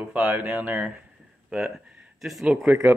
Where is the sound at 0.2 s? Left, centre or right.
Right.